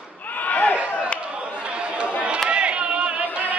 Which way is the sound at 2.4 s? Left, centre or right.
Right.